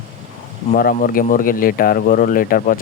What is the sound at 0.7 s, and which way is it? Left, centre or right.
Speech, left.